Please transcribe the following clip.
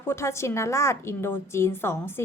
พุทธชินราชอินโดจีน